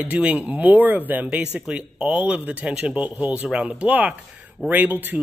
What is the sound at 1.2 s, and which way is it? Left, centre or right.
Speech, centre.